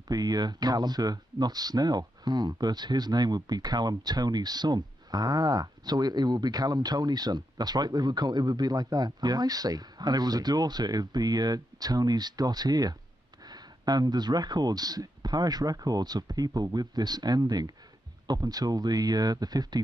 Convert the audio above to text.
Be Callum. Not Snell, but his name would be Callum Tony's son. Ah, so it would be Callum Tonyson. That's right. It would be like that. Yeah. Oh, I see. And if it was a daughter, it would be Tony's dot ear. And there's records, parish records of people with this ending up until the 15th.